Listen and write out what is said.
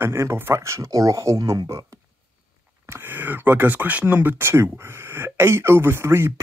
an improper fraction or a whole number. Right, guys, question number 2. 8 over 3